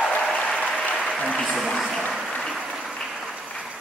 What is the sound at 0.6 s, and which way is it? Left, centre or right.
Applause, left.